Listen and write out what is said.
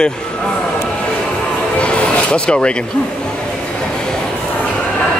Let's go, Reagan.